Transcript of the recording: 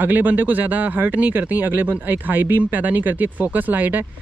अगले बंदे को ज़्यादा हर्ट नहीं करती, अगले बंदे एक हाई बीम पैदा नहीं करती, एक फोकस लाइट है।